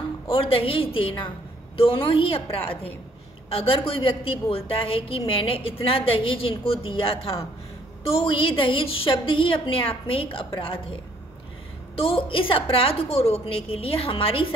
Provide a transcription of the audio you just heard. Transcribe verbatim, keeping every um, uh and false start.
और दहेज देना दोनों ही अपराध हैं। अगर कोई व्यक्ति बोलता है कि मैंने इतना दहेज इनको दिया था, तो ये दहेज शब्द ही अपने आप में एक अपराध है। तो इस अपराध को रोकने के लिए हमारी।